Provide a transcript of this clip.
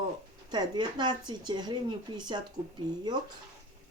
Те 19 гривень 50 копійок.